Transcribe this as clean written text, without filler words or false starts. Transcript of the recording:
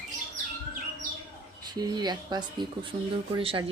সিঁড়ির এক পাশ দিয়ে খুব সুন্দর করে সাজিয়ে।